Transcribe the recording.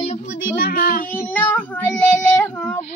पुदीना। पुदीना ले ले हाँ।